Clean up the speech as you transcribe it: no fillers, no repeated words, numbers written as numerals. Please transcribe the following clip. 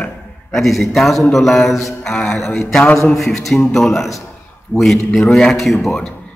That is $1,000, $1,015 with the Royal Q bot.